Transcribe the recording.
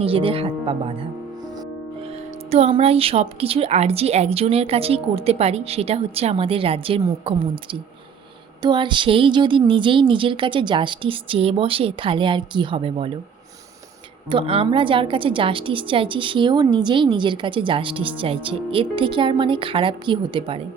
নিজেদের হাত পা বাঁধা। তো আমরা এই সব কিছুর আর্জি একজনের কাছেই করতে পারি, সেটা হচ্ছে আমাদের রাজ্যের মুখ্যমন্ত্রী। তো আর সেই যদি নিজেই নিজের কাছে জাস্টিস চেয়ে বসে, তাহলে আর কি হবে বলো? তো আমরা যার কাছে জাস্টিস চাইছি, সেও নিজেই নিজের কাছে জাস্টিস চাইছে। এর থেকে আর মানে খারাপ কি হতে পারে?